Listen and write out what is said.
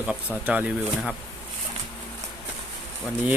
กับสจรีวิวนะครับ วันนี้